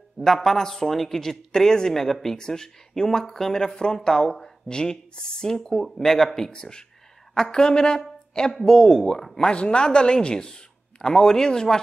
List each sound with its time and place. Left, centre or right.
0.2 s a woman's voice: centre
9.5 s a man's voice: left